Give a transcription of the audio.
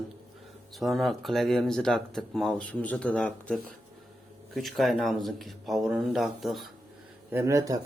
Sonra klavyemizi taktık, mouse'umuzu da taktık. Güç kaynağımızın power'ını taktık. Emre.